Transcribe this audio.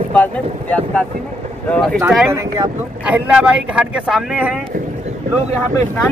बाद में प्रयाग काशी में तो इस टाइम करेंगे आप लोग। अहिल्याबाई घाट के सामने हैं, लोग यहाँ पे स्नान।